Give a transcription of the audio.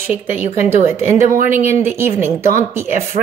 That you can do it in the morning, in the evening. Don't be afraid.